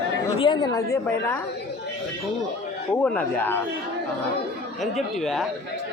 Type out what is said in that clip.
ఇది ఏంది అదే పైన కొవ్వు అన్నది? ఎంత చెప్తివా?